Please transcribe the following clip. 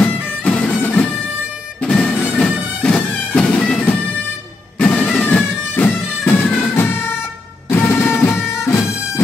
(no speech)